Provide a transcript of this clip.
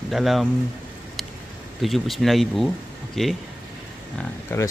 Dalam 79,000. Okey. Kalau